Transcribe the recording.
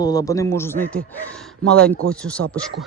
Бо не можу знайти маленьку цю сапочку.